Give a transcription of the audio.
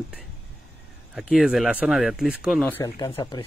Aquí desde la zona de Atlixco no se alcanza a apreciar.